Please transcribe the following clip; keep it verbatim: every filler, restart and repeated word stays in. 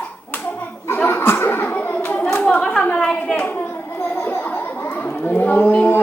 แล้วแล้ววัวก็ทำอะไรเด็กๆ โอ้